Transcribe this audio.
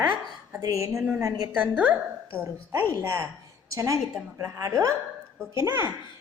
ಆದರೆ ಏನನ್ನು ನನಗೆ ತಂದು ತೋರಿಸ್ತಾ ಇಲ್ಲ. ಚೆನ್ನಾಗಿತ್ತ ಮಕ್ಕಳ ಹಾಡು? ಓಕೆನಾ?